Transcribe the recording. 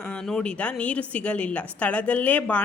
ನೋಡಿದ, ನೀರು ಸಿಗಲಿಲ್ಲ. ಸ್ಥಳದಲ್ಲೇ.